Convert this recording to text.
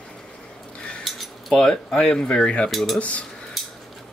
But I am very happy with this.